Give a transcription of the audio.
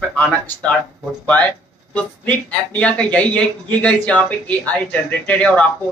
में आना स्टार्ट हो चुका है। तो स्लीप एपनिया का यही है कि ये गाइस यहाँ पे AI generated है और आपको।